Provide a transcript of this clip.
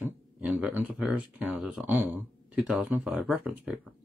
In Veterans Affairs Canada's own 2005 reference paper.